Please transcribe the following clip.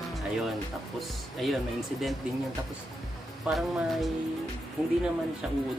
Ayun, tapos, ayun, may incident din yun. Tapos, parang may, hindi naman siya uod.